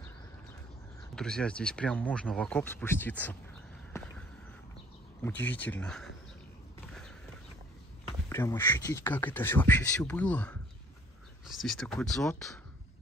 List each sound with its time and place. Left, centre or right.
1.1 s speech: centre
5.2 s speech: centre
6.9 s a sound: centre
8.3 s speech: centre